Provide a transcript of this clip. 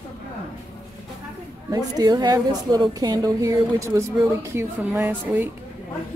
They still have this little candle here, which was really cute from last week.